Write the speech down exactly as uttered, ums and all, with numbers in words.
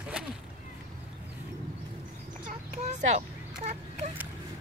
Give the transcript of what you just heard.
So.